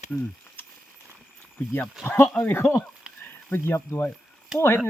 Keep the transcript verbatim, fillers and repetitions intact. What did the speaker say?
อืม ไปเหยียบ เอาไปโค ไปเหยียบด้วยโอ้เห็น.